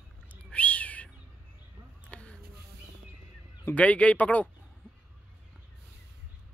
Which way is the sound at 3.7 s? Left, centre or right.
Left.